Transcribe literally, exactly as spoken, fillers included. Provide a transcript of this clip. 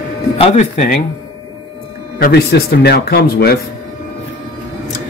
The other thing every system now comes with.